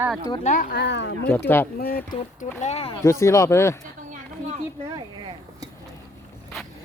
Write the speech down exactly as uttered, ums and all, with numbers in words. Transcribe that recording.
อ่าจุดแล้วอ่ามือจุดมือจุดจุดแล้ว จุดสี่รอบไปเลย สี่ทิศเลยเออ